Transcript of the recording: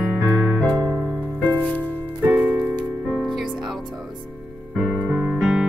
Here's altos.